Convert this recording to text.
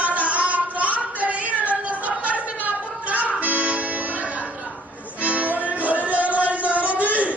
ಆ ಕ್ರಾಂತ ವೀರನನ್ನು ಸಂಹರಿಸಿದ ಪುತ್ರ. ಸಾರಥಿ.